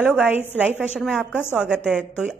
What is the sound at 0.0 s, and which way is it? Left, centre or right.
A woman's voice, centre.